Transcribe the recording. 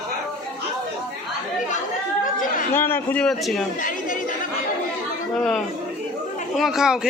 না না, খুঁজে পাচ্ছি না। তোমার খাও।